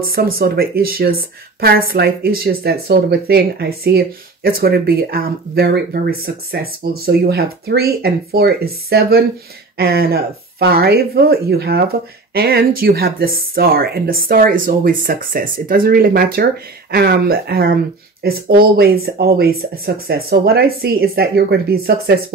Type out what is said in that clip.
Some sort of issues, past life issues, that sort of a thing. I see it's going to be very, very successful. So you have 3 and 4 is 7, and 5 you have, and you have the star, and the star is always success. It doesn't really matter. It's always, always a success. So what I see is that you're going to be successful.